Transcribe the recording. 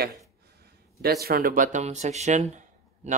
That's from the bottom section. Now